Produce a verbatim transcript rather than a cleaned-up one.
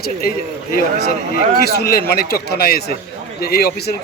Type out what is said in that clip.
আচ্ছা, এই এই অফিসার কি শুনলেন মানিকচক থানায় এসে যে এই অফিসার?